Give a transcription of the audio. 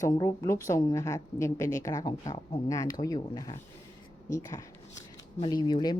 ทรงรูปทรงนะคะ ยังเป็นเอกลักษณ์ของเขาของงานเขาอยู่นะคะ นี่ค่ะ มารีวิวเล่ม